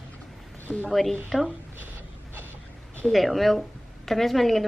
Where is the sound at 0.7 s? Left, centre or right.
Left.